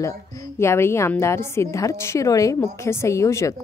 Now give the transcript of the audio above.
यावेळी आमदार सिद्धार्थ शिरोळे, मुख्य संयोजक.